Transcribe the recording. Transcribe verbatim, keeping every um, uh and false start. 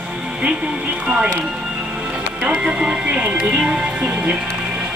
水前寺公園、小植物園入り口経由。